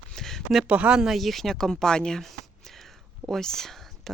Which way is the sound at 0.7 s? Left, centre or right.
Right.